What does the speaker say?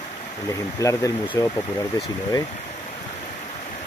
El ejemplar del Museo Popular de Siloé.